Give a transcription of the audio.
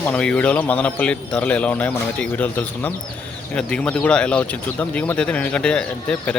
మనం ఈ వీడియోలో మదనపల్లి ధరలు ఎలా ఉన్నాయో మనమైతే ఈ వీడియోలో తెలుసుకుందాం. ఇంకా దిగుమతి కూడా ఎలా వచ్చింది చూద్దాం. దిగుమతి అయితే ఎందుకంటే అయితే.